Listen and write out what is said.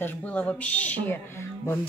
Это ж было вообще.